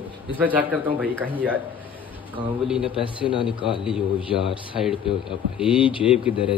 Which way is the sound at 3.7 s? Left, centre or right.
Centre.